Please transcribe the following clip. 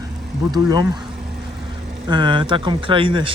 Budują taką krainę.